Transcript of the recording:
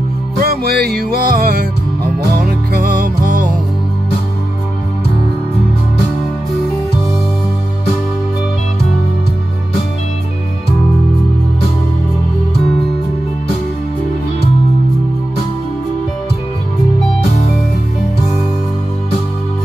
From where you are, I wanna come home.